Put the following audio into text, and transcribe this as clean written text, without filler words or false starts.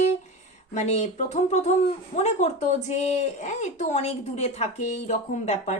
মানে প্রথম প্রথম মনে করতো যে এই তো অনেক দূরে থাকে, এই রকম ব্যাপার।